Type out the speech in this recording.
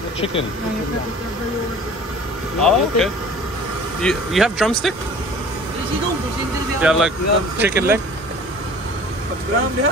Chicken. Oh, okay. You have drumstick? You have like chicken leg?